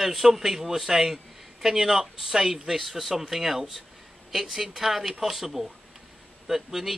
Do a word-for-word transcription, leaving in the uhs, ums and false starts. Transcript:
Some people were saying, can you not save this for something else? It's entirely possible, but we need